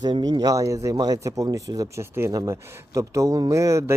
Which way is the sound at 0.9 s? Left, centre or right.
Right.